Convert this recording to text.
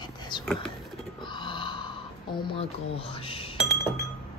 This one. Oh my gosh.